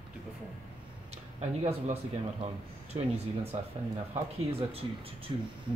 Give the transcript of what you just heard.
to perform. And you guys have lost a game at home to a New Zealand side, funny enough. How key is it to